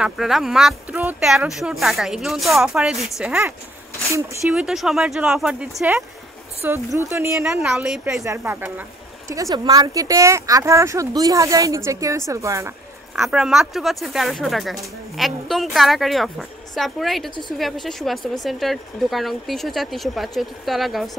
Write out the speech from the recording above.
আপনারা মাত্র 1300 টাকা। এগুলো তো অফারে দিচ্ছে, হ্যাঁ, সীমিত সময়ের জন্য অফার দিচ্ছে। সো দ্রুত নিয়ে নেন, নাহলে এই প্রাইস আর পাবেন না, ঠিক আছে? মার্কেটে 1800 2000-এর নিচে কেউ সেল করে না, আপনারা মাত্র পাচ্ছেন 1300 টাকায়, একদম কারাকারি অফার। সাপুরা, এটা হচ্ছে সুফিয়া ফ্যাশন সুভাষতলা সেন্টার, দোকান নং 304 305, চতুর্থতলা, গাউসা।